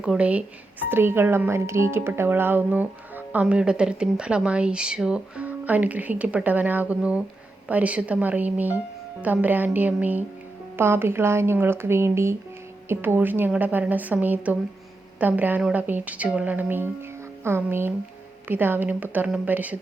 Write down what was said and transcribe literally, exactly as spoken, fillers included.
കൂടെ സ്ത്രീകളിൽ അമ്മ അനുഗ്രഹിക്കപ്പെട്ടവളാകുന്നു. അമ്മയുടെ ഉദരത്തിൻ ഫലമായി ഈശോ അനുഗ്രഹിക്കപ്പെട്ടവനാകുന്നു. പരിശുദ്ധ മറിയമേ, തമ്പുരാന്റെ അമ്മേ, പാപികളായ ഞങ്ങൾക്ക് വേണ്ടി ഇപ്പോഴും ഞങ്ങളുടെ മരണസമയത്തും തമ്പുരാനോട് അപേക്ഷിച്ചു കൊള്ളണമേ. ആമേൻ. പിതാവിനും പുത്രനും പരിശുദ്ധ.